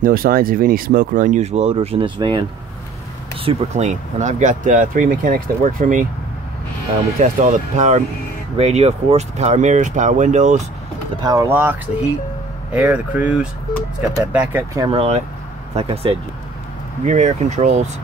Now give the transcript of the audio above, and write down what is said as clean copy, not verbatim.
No signs of any smoke or unusual odors in this van. Super clean. And I've got three mechanics that work for me. We test all the power radio, of course, the power mirrors, power windows, the power locks, the heat, air, the cruise. It's got that backup camera on it. Like I said, rear air controls.